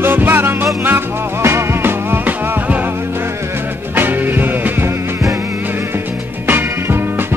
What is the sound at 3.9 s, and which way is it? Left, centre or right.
Music, right.